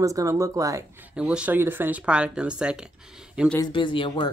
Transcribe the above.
Is going to look like, and we'll show you the finished product in a second. MJ's busy at work.